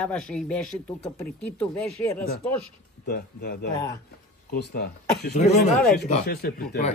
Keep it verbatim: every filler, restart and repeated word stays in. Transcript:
Даваше и беше тук при Тито, беше разкош. Да, да, да. Да. Какво става? Всичко, всичко ще се при тебе.